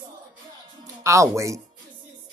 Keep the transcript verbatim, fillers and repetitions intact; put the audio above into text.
I'll wait.